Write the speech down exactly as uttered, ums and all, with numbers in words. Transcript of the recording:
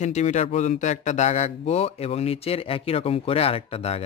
Centimetre পর্যন্ত একটা দাগ আঁকবো এবং নিচের একই রকম করে আরেকটা দাগ।